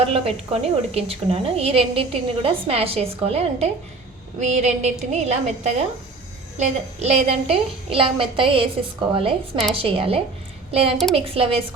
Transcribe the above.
పెట్టుకొని ఉడికించుకున్నాను. ఈ రెండింటిని కూడా స్మాష్ చేసుకోవాలి. అంటే ఈ రెండింటిని ఇలా మెత్తగా లేదంటే ఇలా మెత్తగా వేసేసుకోవాలి, స్మాష్ చేయాలి. లేదంటే మిక్సీలో వేసుకొని.